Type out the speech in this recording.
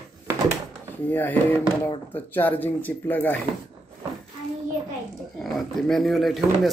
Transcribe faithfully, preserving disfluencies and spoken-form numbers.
ही आहे मला वाटतं चार्जिंगची प्लग आहे. आणि हे काय? अं, ते मॅन्युअल आहे, ठेवून द्या.